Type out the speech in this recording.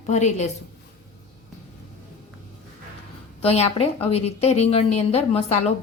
ભરી લેશું. તો અહીંયા આપણે આવી રીતે રીંગણની અંદર મસાલો.